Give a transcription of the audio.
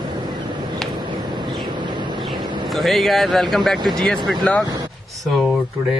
So hey guys, welcome back to GS Fitlog. So today